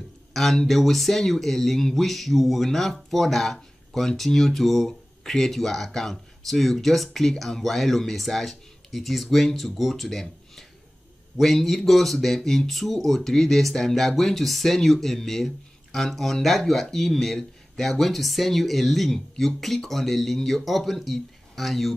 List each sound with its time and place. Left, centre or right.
0.3 s speech: centre
11.3 s speech: centre